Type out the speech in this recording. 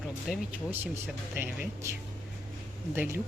49,89. Делюкс.